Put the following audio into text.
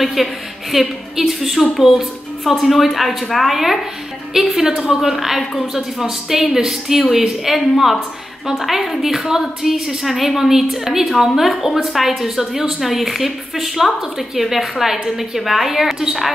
Dat je grip iets versoepelt, valt hij nooit uit je waaier. Ik vind het toch ook wel een uitkomst dat hij van stainless steel is en mat. Want eigenlijk die gladde tweezers zijn helemaal niet handig. Om het feit dus dat heel snel je grip verslapt. Of dat je wegglijdt en dat je waaier tussenuit.